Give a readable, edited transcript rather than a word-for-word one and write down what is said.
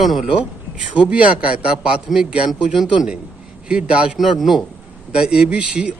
হলো, ছবি আঁকায় তার প্রাথমিক জ্ঞান পর্যন্ত নেই। He does not know the ABC.